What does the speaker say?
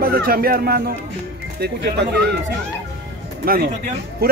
Vas a chambear, mano. Te escucho hasta aquí. Mano.